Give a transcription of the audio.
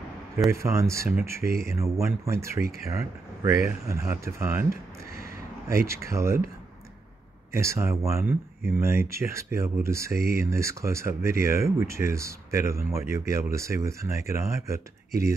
Very fine symmetry in a 1.3 carat, rare and hard to find, H-coloured SI1. You may just be able to see in this close-up video, which is better than what you'll be able to see with the naked eye, but it is